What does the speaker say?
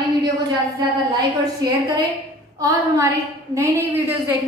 Video को ज़्यादा से ज़्यादा लाइक और शेयर करें और हमारी नई नई वीडियोस देखने।